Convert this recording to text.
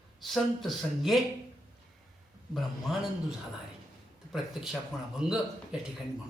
संत संगे ब्रह्मानंद झाला आहे. तर प्रत्यक्ष आपण अभंग या ठिकाणी म्हणू.